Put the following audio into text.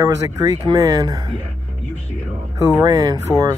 There was a Greek man who ran for a